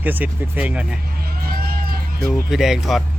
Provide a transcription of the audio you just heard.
ขสิทธิ์ปิดเพลงก่อนไง ดูพี่แดงถอด